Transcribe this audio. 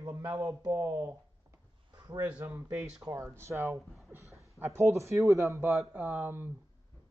LaMelo Ball Prizm base card. So I pulled a few of them, but